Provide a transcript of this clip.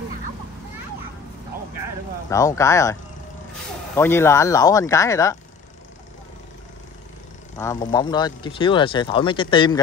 Nổ một cái rồi. Coi như là anh lỗ anh cái rồi đó. À, bong bóng đó chút xíu là sẽ thổi mấy trái tim kìa.